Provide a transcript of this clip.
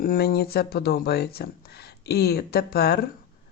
Мені це подобається. І тепер.